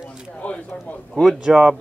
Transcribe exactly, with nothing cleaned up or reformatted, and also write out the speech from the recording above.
Good job.